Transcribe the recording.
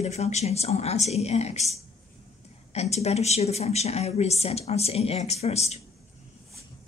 The functions on RCAX. And to better show the function, I reset RCAX first.